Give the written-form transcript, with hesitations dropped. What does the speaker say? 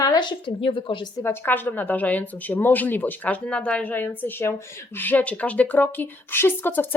Należy w tym dniu wykorzystywać każdą nadarzającą się możliwość, każde nadarzające się rzeczy, każde kroki, wszystko, co chcemy.